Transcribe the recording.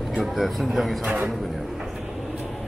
때 순정히 사랑하는 그녀.